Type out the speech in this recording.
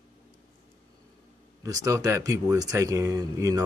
The stuff that people is taking,